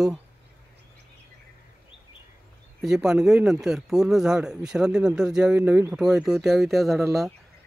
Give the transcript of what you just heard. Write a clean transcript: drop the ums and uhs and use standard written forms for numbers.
म्हणजे पानगळीनंतर पूर्ण झाड विश्रांतीनंतर ज्यावेळी नवीन फुटवा येतो त्यावेळी त्या झाडाला.